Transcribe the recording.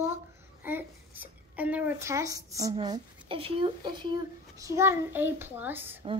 And there were tests. If you, she got an A plus.